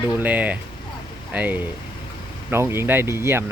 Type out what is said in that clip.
ดูแล ไอ้ น้องอิงได้ดีเยี่ยม.